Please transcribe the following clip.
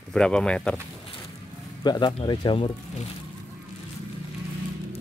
Beberapa meter. Mbak toh mari jamur.